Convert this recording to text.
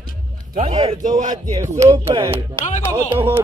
Bardzo ładnie, super! O to chodzi.